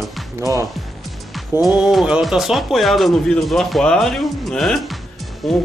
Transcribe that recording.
Ó, ela tá só apoiada no vidro do aquário, né? Com o